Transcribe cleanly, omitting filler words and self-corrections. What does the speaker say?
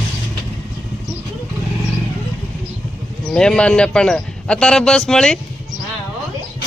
મહેમાનને પણ અત્યારે બસ મળી.